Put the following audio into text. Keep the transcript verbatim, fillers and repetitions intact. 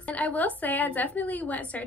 And I will say I definitely went searching.